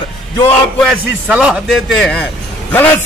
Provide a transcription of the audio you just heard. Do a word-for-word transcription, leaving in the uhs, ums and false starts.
जो आपको ऐसी सलाह देते हैं, गलत।